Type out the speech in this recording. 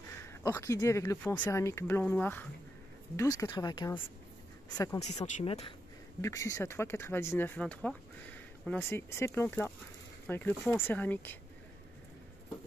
Orchidée avec le pot en céramique blanc-noir, 12,95, 56 cm. Buxus à 3,99, 23. On a ces plantes-là, avec le pot en céramique.